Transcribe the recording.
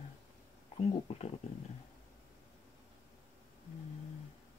중국 글자로 되어 있네.